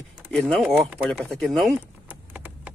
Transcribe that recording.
Ele não, ó, pode apertar aqui, ele não.